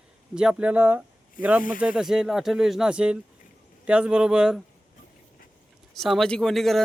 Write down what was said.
जे आपल्याला ग्रामपंचायत असेल, अटल योजना असेल, त्याचबरोबर सामाजिक वनीकरण.